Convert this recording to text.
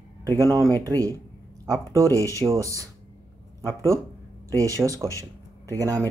Trigonometry up to ratios question. Trigonometry.